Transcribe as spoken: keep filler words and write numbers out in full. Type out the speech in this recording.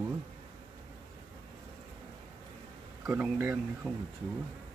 Con ong đen thì không phải chúa.